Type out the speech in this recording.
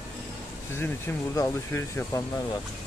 Sizin için burada alışveriş yapanlar var.